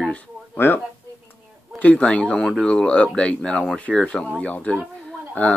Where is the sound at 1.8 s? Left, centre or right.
Centre.